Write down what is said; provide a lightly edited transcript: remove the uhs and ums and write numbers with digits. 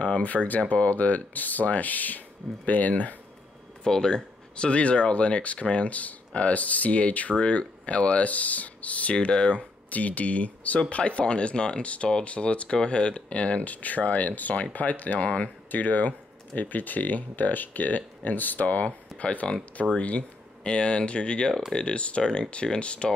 For example, the slash bin folder. So these are all Linux commands. Chroot, ls, sudo, dd. So Python is not installed, so let's go ahead and try installing Python. Sudo apt-get install Python 3. And here you go, it is starting to install.